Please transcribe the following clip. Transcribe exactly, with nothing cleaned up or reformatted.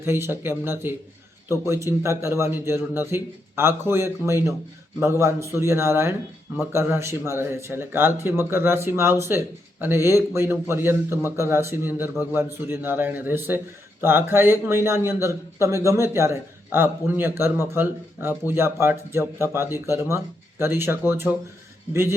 થઈ શકે એમ નથી, તો કોઈ ચિંતા કરવાની જરૂર નથી. આખો એક મહિનો ભગવાન સૂર્યનારાયણ મકર રાશિમાં રહે છે, એટલે કાલથી મકર રાશિમાં આવશે અને એક મહિનો પર્યંત મકર રાશિની અંદર ભગવાન સૂર્યનારાયણ રહેશે. તો આખા એક મહિનાની અંદર તમે ગમે ત્યારે આ પુણ્ય કર્મ ફલ, પૂજા પાઠ, જપ તપ આદિ કર્મ કરી શકો છો. બીજી